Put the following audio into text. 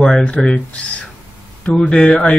Mobile Tricks. Today I